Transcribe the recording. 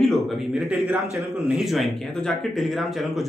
लोग अभी मेरे टेलीग्राम चैनल को नहीं ज्वाइन किए हैं तो जाके टेलीग्राम चैनल को।